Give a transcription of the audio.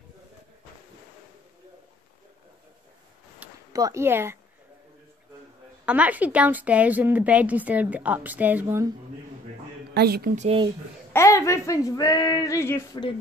But yeah, I'm actually downstairs in the bed instead of the upstairs one. As you can see, everything's really different.